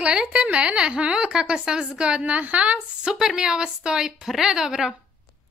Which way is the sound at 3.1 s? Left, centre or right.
Centre.